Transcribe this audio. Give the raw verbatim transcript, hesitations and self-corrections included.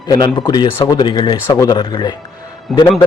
என் அன்புக்குரிய சகோதரிகளே, சகோதரர்களே, தினம்.